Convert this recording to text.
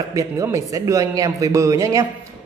Đặc biệt nữa mình sẽ đưa anh em về bờ nhé anh em.